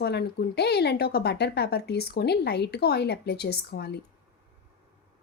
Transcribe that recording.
అనుకుంటే ఇలాంటి ఒక బటర్ పేపర్ తీసుకొని లైట్గా ఆయిల్ అప్లై చేసుకోవాలి.